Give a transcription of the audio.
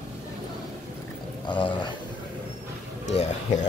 Yeah, here.